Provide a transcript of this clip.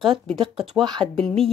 بدقة 1%.